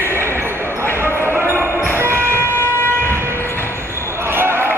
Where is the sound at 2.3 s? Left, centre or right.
Left.